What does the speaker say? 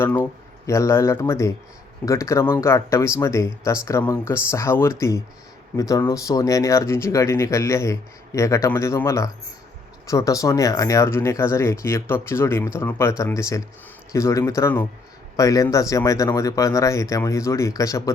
मित्रांनो, या लालटमध्ये गट क्रमांक 28मध्ये तास क्रमांक 6वरती मित्रांनो सोन्या आणि अर्जुनची गाडी निघालेली आहे. या गटामध्ये तुम्हाला छोटा सोन्या आणि अर्जुन 1001 ही एक टॉपची जोडी मित्रांनो पळताना दिसेल. ही जोडी मित्रांनो पहिल्यांदाच या मैदानामध्ये पळणार आहे, त्यामुळे ही जोडी कशा